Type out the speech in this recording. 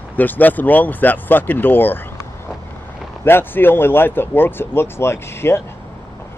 There's nothing wrong with that fucking door. That's the only light that works. It looks like shit.